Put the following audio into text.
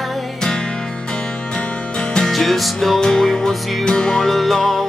Just know it was you all along.